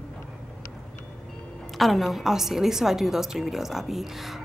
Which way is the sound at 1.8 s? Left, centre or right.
Centre.